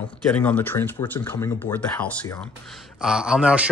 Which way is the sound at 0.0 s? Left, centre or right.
Centre.